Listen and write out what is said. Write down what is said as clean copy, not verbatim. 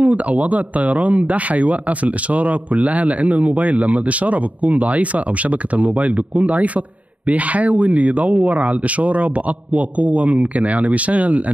Mode أو وضع الطيران ده هيوقف الإشارة كلها، لأن الموبايل لما الإشارة بتكون ضعيفة أو شبكة الموبايل بتكون ضعيفة بيحاول يدور على الإشارة باقوى قوة ممكنة، يعني بيشغل.